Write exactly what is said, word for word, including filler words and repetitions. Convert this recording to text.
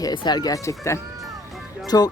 Eser gerçekten. Çok.